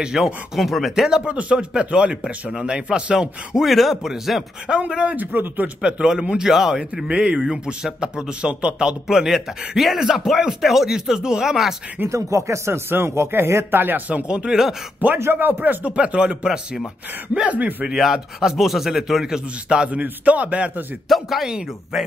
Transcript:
Região, comprometendo a produção de petróleo e pressionando a inflação. O Irã, por exemplo, é um grande produtor de petróleo mundial, entre 0,5% e 1% da produção total do planeta. E eles apoiam os terroristas do Hamas. Então qualquer sanção, qualquer retaliação contra o Irã pode jogar o preço do petróleo para cima. Mesmo em feriado, as bolsas eletrônicas dos Estados Unidos estão abertas e estão caindo. Vem.